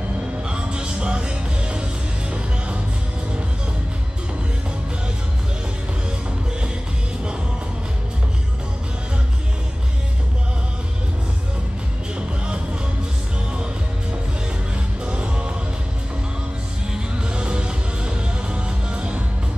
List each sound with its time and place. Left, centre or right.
0.5 s music: right
15.0 s music: right
16.9 s music: right